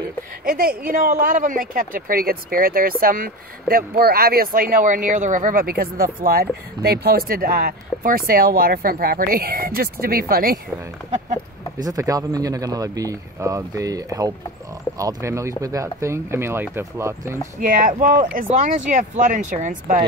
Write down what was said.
You know, a lot of them, they kept a pretty good spirit. There's some that were obviously nowhere near the river, but because of the flood, they posted for sale waterfront property just to be funny. Right. Is it the government, gonna like be they help all the families with that thing? I mean, like the flood things? Yeah, well, as long as you have flood insurance, but.